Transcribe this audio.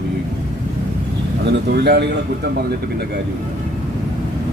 ഉപയോഗിക്കുന്നത്. അതിന് തൊഴിലാളികളെ കുറ്റം പറഞ്ഞിട്ട് പിന്നെ കാര്യമില്ല.